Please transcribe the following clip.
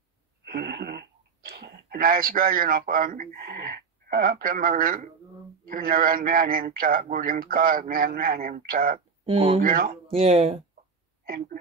Mm-hmm. Nice guy, you know, for me. Primary funeral, me and him talk good, him call me and me and him talk good, you know. Yeah. And